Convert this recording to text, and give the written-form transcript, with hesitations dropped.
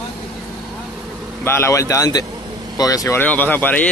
Va a la vuelta antes, porque si volvemos a pasar por ahí.